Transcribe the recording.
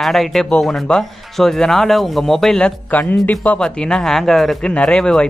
Add ஆகிட்டே போகும் நண்பா. ஸோ இதனால் உங்கள் மொபைலில் கண்டிப்பாக பார்த்தீங்கன்னா ஹேங் ஆகிறதுக்கு நிறையவே வாய்ப்பு.